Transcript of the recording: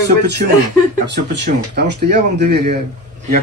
Все почему? А все почему? Потому что я вам доверяю. Я